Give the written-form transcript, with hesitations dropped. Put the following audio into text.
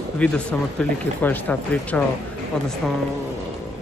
Video sam otprilike ko je šta pričao, odnosno.